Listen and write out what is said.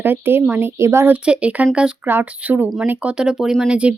জায়গাতে মানে এবার হচ্ছে এখানকার ক্রাউড শুরু, মানে কতটা পরিমাণে যে।